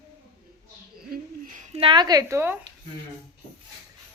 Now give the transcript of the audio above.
नाग आहे तो.